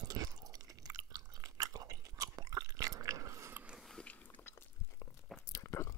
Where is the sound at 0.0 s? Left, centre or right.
Right.